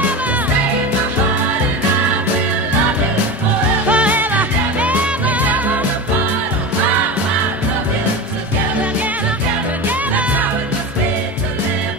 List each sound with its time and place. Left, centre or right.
3.9 s music: right
9.8 s music: right